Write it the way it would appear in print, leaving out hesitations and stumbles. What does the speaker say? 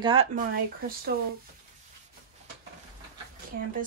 Got my crystal canvas.